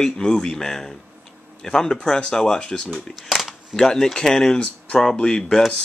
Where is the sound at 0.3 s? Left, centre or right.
Centre.